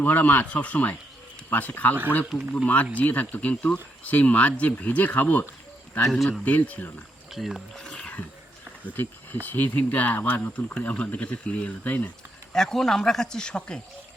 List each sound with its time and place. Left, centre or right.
0.0 s speech: left
2.3 s speech: centre
3.0 s speech: left
6.1 s speech: centre
6.4 s speech: left
7.3 s speech: centre
7.9 s roaring cats: centre
8.9 s speech: left
10.8 s speech: centre
11.9 s speech: left
12.5 s speech: centre